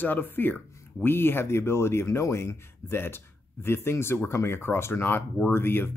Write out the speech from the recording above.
Out of fear. We have the ability of knowing that the things that we're coming across are not worthy of